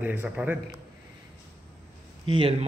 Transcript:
De esa pared. Y el